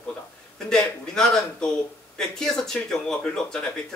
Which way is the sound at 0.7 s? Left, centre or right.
Centre.